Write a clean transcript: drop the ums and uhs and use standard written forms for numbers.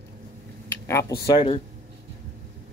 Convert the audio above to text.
Apple cider.